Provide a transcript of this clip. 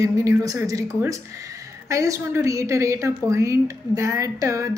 DNB Neurosurgery course. I just want to reiterate a point that the